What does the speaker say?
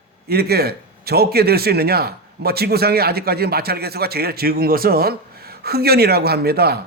이렇게 적게 될 수 있느냐? 뭐 지구상에 아직까지 마찰계수가 제일 적은 것은 흑연이라고 합니다.